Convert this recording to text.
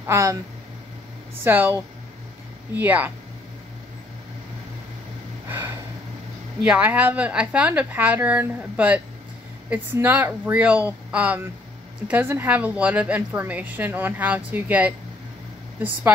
So, yeah. Yeah, I found a pattern, but it's not real, it doesn't have a lot of information on how to get the